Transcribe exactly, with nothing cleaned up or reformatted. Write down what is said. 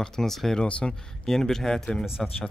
Vaxtınız xeyir olsun. Yeni bir həyət evimiz satışa.